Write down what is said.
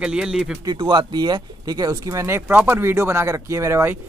के लिए ली 52 आती है, ठीक है, उसकी मैंने एक प्रॉपर वीडियो बना के रखी है मेरे भाई।